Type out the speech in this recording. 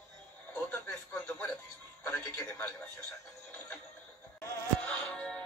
O tal vez cuando muera Tisby, para que quede más graciosa.